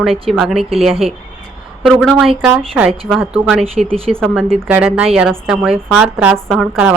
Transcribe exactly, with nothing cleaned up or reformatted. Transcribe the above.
बनवण्याची मागणी केली आहे. रुग्णवाहिका, शाळेची वाहतूक आणि शेतीशी संबंधित गाड्यांना या रस्त्यामुळे फार त्रास सहन करावा.